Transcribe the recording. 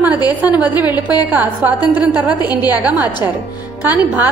మన దేశాన్ని వదిలి వెళ్లిపోయాక స్వాతంత్ర్యం తర్వాత ఇండియాగా మార్చారు. కానీ